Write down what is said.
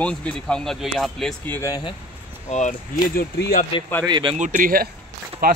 भी दिखाऊंगा जो यहाँ प्लेस किए गए हैं। और ये जो ट्री आप देख पा रहे हो ये बेम्बू ट्री है।